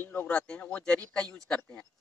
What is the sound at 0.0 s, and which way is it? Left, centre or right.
Speech, left.